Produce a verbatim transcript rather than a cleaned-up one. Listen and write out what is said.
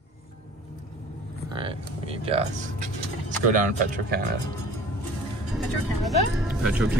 All right, we need gas. Let's go down to Petro-Canada. Petro-Canada? Petro-Canada.